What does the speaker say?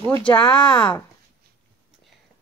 Good job.